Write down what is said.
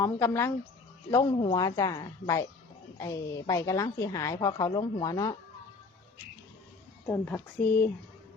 อมกำลังลงหัวจ้ะใบกำลังสิหายเพราะเขาลงหัวเนาะ ต้นผักชี